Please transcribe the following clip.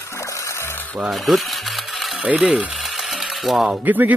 Badut. Payday. Wow, give me.